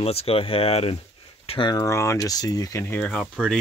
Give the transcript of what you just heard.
Let's go ahead and turn her on just so you can hear how pretty.